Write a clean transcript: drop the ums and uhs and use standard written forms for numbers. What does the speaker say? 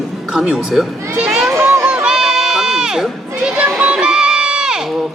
감이 오세요? 감이 오세요?